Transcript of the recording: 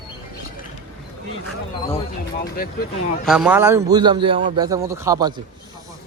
হ্যাঁ, মাল আমি বুঝলাম যে আমার বেচার মতো খাপ আছে।